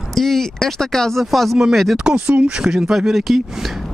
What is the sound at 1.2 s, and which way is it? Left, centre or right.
Speech, centre.